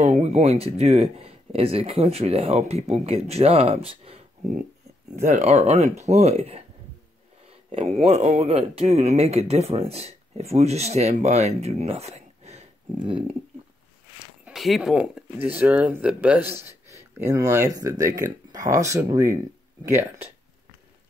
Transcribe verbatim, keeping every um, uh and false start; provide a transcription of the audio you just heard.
Are we going to do as a country to help people get jobs that are unemployed? And what are we gonna do to make a difference if we just stand by and do nothing? People deserve the best in life that they can possibly get.